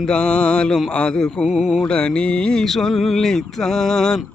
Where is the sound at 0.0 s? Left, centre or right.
Centre.